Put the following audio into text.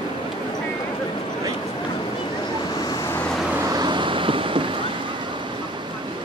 (no speech)